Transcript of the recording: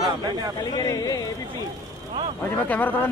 अजय भाई कैमरा थोड़ा।